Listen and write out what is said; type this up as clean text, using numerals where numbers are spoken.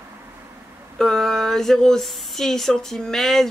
0,6 cm.